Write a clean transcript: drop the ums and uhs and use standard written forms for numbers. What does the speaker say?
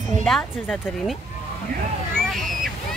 입니다. 천사토리니.